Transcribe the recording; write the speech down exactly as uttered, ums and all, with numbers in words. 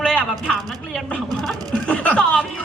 เลยอ่ะแบบถามนักเรียนแบบว่า สอบอยู่